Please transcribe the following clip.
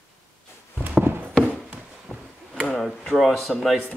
Gonna draw some nice